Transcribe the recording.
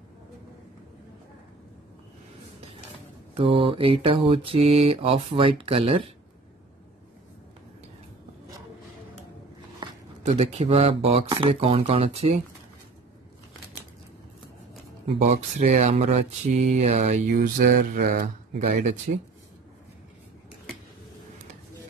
ତ ଏଇଟା ହେଉଛି of white colour. ତ ଦେଖିବା ବକ୍ସରେ କ'ଣ କ'ଣ ଅଛି। ବକ୍ସରେ ଆମର ଅଛି ୟୁଜର ଗାଇଡ୍ ଅଛି।